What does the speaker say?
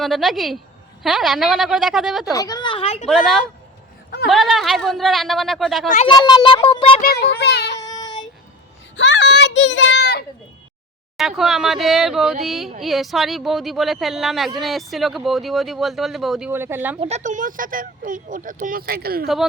আমাদের নাকি? হ্যাঁ, রান্না বান্না করে দেখা দেবে তো? বলে দাও, বলে দাও। হাই বন্ধুরা, রান্না বান্না করে দেখা হচ্ছে। দেখো আমাদের বৌদি, ইয়ে সরি বৌদি বলে ফেললাম, একজনে এসেছিল, ওকে বৌদি বৌদি বলতে বলতে বৌদি বলে ফেললাম। ওটা তোমার সাথে, ওটা তোমার সাইকেল না। তো।